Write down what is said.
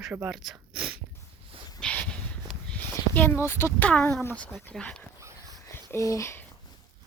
Proszę bardzo. Nie no, jest totalna masakra.